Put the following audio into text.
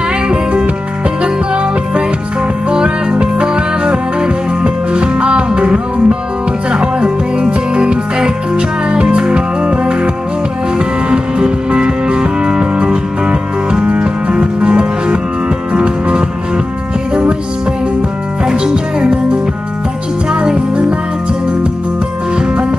Hanging in the gold frames for forever, forever and a day. All the rowboats and oil paintings, they keep trying to row away, row away. Hear them whispering French and German, Dutch, Italian and Latin. When